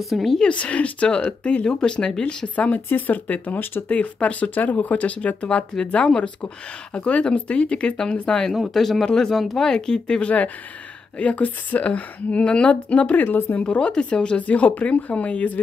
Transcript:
Розумієш, що ти любиш найбільше саме ці сорти, тому що ти їх в першу чергу хочеш врятувати від заморозку, а коли там стоїть якийсь там, не знаю, ну той же Марлезон 2, який ти вже якось набридло з ним боротися, вже з його примхами і з